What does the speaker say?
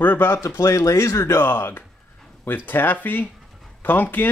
We're about to play Laser Dog with Taffy, Pumpkin,